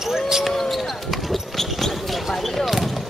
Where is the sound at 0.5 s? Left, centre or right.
Centre.